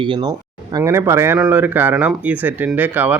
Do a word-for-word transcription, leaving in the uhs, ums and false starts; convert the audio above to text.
അങ്ങനെ പറയാനുള്ള ഒരു കാരണം ഈ സെറ്റിന്റെ കവർ.